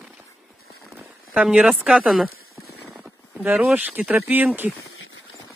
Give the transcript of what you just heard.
Там не раскатано. Дорожки, тропинки.